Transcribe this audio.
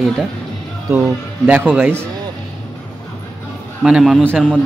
এটা। তো দেখো গাইস, মানে মানুষের মধ্যে।